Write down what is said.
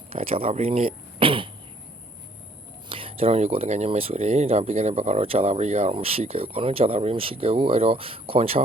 ကြာသပတေးနေ့ကျွန်တော်ညီကိုသူငယ်ချင်းမိတ်ဆွေတွေဒါပြီးခဲ့တဲ့ဘက်ကတော့ကြာသပတေးကတော့မရှိခဲ့ဘူးပေါ့နော်။ကြာသပတေးမရှိခဲ့ဘူး။အဲ့တော့ခွန်6။